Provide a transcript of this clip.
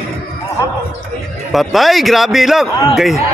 Patay, grabe lang. Okay.